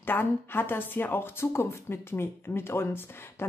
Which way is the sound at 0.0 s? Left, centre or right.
Left.